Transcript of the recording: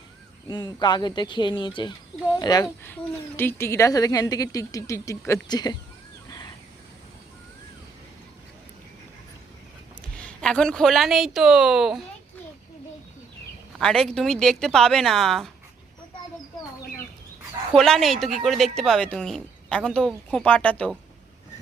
কাকেতে খেয়ে নিয়েছে। দেখ, টিকটিকিটার সাথে এখান থেকে tick tick tick tick করছে। এখন খোলা নেই তো। আরে তুমি দেখতে পাবে না, খোলা নেই তো কি করে দেখতে পাবে তুমি? এখন তো খোপাটা তো।